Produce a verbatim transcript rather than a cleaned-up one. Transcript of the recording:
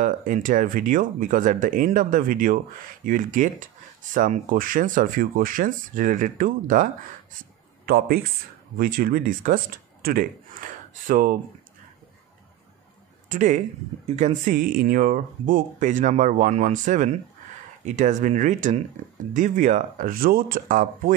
Entire video, because at the end of the video you will get some questions or few questions related to the topics which will be discussed today. So today you can see in your book page number one one seven, it has been written, Divya wrote a poem.